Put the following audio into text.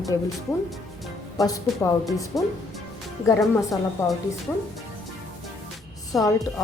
Table spoon, పసుపు పావు tea spoon, garam masala పావు tea spoon, salt.